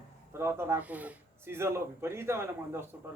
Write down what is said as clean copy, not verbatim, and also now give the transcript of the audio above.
తర్వాత నాకు సీజన్లో విపరీతమైన మంది వస్తుంటారు.